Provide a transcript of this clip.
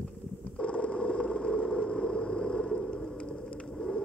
(no speech)